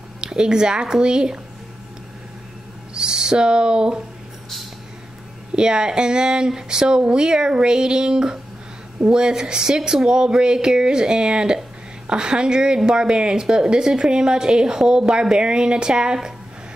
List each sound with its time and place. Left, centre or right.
0.2 s speech: centre
2.9 s owl: centre
5.6 s speech: centre